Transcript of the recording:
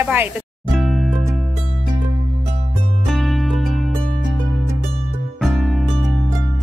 भाई। तो।